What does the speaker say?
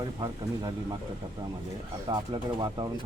फार कमी झाली मागच्या टप्प्यामध्ये. आता आपल्याकडे वातावरण.